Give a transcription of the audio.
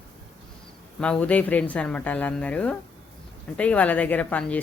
మా ఉదయ్ ఫ్రెండ్స్ అనమాట వాళ్ళందరూ. అంటే వాళ్ళ దగ్గర పని.